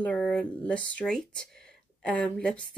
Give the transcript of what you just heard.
L'Straight lipstick.